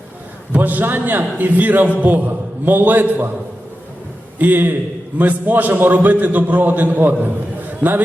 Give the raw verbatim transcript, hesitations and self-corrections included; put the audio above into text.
Бажання і віра в Бога, молитва. І ми зможемо робити добро один одному. Навіть